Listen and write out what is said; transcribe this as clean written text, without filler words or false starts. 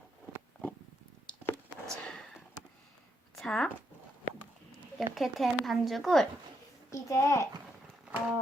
자, 이렇게 된 반죽을 이제